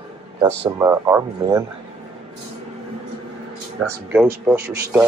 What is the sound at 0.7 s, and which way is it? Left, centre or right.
Speech, centre.